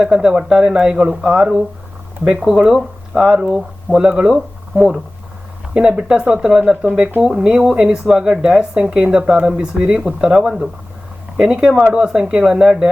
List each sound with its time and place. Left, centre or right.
0.0 s speech: centre
4.4 s speech: centre
5.7 s speech: centre